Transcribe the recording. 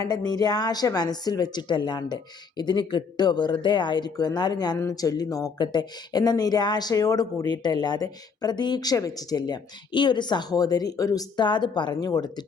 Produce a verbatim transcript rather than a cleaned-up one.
നിരാശ മനസ്സിൽ വെച്ചിട്ടല്ലാണ്ട് ഇതിന് കിട്ടുമോ, വെറുതെ ആയിരിക്കും, എന്നാലും ഞാനൊന്ന് ചൊല്ലി നോക്കട്ടെ എന്ന നിരാശയോട് കൂടിയിട്ടല്ലാതെ പ്രതീക്ഷ വെച്ച് ചെല്ലുക. ഈ ഒരു സഹോദരി ഒരു ഉസ്താദ് പറഞ്ഞു കൊടുത്തിട്ട്.